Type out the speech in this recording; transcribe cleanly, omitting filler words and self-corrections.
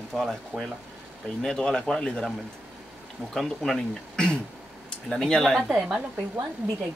En toda la escuela, peiné toda la escuela literalmente, buscando una niña. La niña la parte de Marlon Pijuan, director.